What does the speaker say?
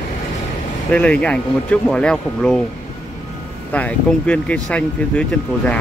Đây là hình ảnh của một chiếc mỏ leo khổng lồ tại công viên cây xanh phía dưới chân cầu Rào.